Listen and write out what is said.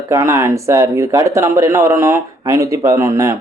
இதற்கான ஆன்சர். இதுக்கு அடுத்த நம்பர் என்ன வரணும்? 511.